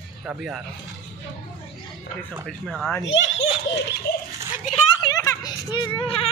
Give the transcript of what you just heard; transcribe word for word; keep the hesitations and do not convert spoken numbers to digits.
अभी आ रहा हूँ, ये समझ में आ नहीं।